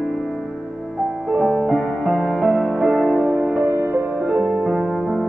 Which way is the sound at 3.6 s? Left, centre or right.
Right.